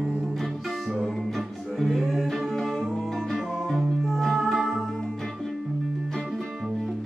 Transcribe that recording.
Nous sommes allés au campement.